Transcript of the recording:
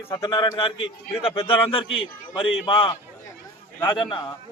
సత్యనారాయణ గారికి, మిగతా పెద్దలందరికీ మరి మా రాజన్న.